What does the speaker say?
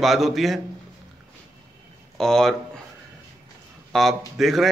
बाद होती है। और आप देख रहे हैं।